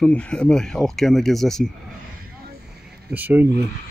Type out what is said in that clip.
Schon immer auch gerne gesessen. Ist schön hier.